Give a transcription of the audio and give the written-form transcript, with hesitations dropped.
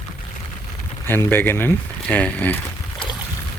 নেন ব্যাগে নেন। হ্যাঁ হ্যাঁ।